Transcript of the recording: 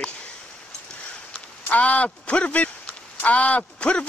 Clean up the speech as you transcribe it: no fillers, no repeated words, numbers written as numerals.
I put a.